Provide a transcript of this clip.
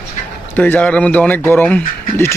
তো এই জায়গাটার মধ্যে অনেক গরম।